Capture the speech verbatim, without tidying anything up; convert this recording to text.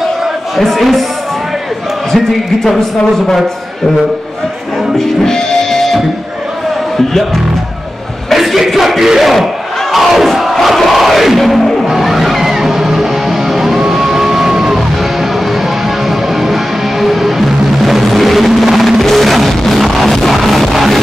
Es ist, sind die Gitarristen alle soweit? Äh, ja. Es gibt kein Bier auf Hawaii!